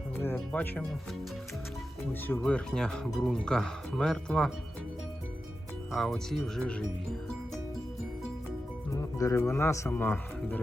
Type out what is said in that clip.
Але, як бачимо, ось верхня брунька мертва, а оці вже живі. Ну, деревина сама.